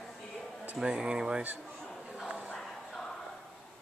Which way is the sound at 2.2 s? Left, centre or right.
Centre.